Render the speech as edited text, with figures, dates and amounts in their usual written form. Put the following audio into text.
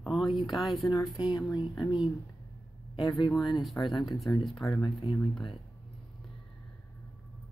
All you guys in our family. I mean, everyone, as far as I'm concerned, is part of my family, but.